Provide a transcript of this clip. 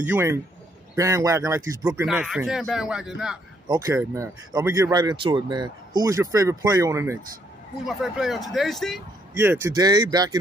You ain't bandwagon like these Brooklyn Nets fans. I can't bandwagon now. Okay, man. I'm gonna get right into it, man. Who is your favorite player on the Knicks? Who's my favorite player on today's team? Yeah, today, back in